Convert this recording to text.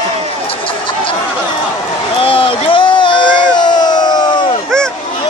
جول.